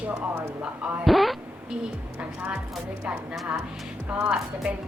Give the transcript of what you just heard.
Oil หรือว่า oil ที่ต่างชาติเขาเรียกกันนะคะ ก็จะเป็น